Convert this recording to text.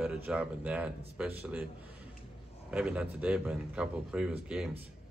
Better job in that, especially maybe not today, but in a couple of previous games.